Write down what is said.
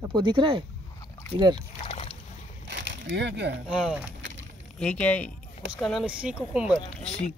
आपको दिख रहा है इधर? ये क्या है? हाँ। ये क्या है? उसका नाम है sea cucumber. सी।